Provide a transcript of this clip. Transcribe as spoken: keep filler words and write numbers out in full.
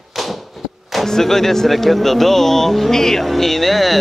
すごいですね、けどどう？いいよ。いいね。